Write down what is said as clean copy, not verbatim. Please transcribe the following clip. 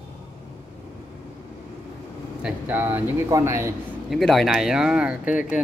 Đây, cho những cái con này, những cái đời này nó cái.